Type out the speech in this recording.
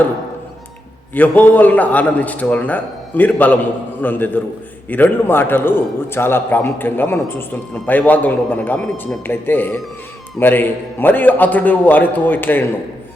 యెహోవా వలన ఆనందించటం వలన మీరు బలము నొందెదరు. ఈ రెండు మాటలు చాలా ప్రాముఖ్యంగా మనం చూస్తుంటున్నాం. పైభాగంలో మనం గమనించినట్లయితే మరియు అతడు వారితో ఇట్లనెను.